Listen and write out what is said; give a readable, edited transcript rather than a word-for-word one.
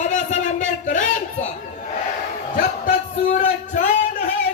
बाबासाहेब आंबेडकरांचा. जब तक सूरज चांद है.